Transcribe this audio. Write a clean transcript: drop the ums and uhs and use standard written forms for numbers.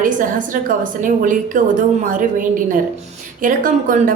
சஹஸ்ர கவசனை ஒழிக்க உதவுமாறு வேண்டினர். இரக்கம் கொண்ட.